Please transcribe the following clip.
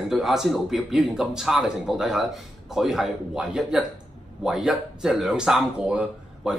隊阿仙奴表現咁差嘅情況底下咧，佢係唯一即係兩三個啦。唯